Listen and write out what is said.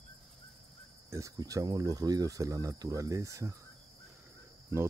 Escuchamos los ruidos de la naturaleza. No.